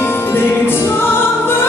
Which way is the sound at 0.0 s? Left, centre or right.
Left.